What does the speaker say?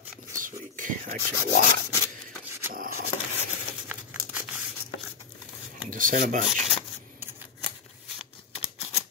This week. Actually, a lot. I just sent a bunch.